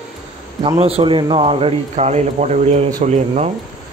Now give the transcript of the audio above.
நம்மளும் சொல்லியிருந்தோம், ஆல்ரெடி காலையில் போட்ட வீடியோலையும் சொல்லியிருந்தோம்.